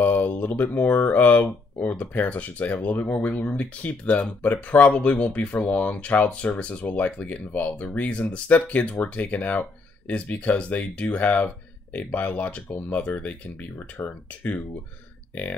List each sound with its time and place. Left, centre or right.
0.0 s speech: left